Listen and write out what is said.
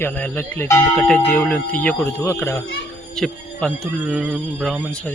అలా వెళ్ళట్లేదు, ఎందుకంటే దేవుళ్ళని తీయకూడదు. అక్కడ పంతులు బ్రాహ్మణ్స్.